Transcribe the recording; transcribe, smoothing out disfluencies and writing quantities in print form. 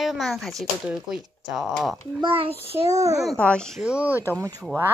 만 가지고 놀고 있죠. 버슈. 버슈 너무 좋아.